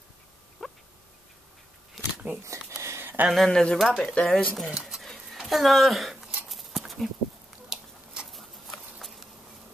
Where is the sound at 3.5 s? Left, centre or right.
Centre.